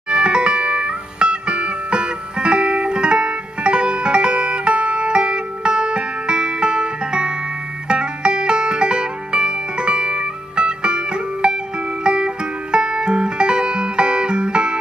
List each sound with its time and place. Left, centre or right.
0.1 s music: right